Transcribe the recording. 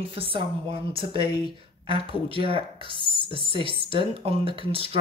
For someone to be Applejack's assistant on the construction.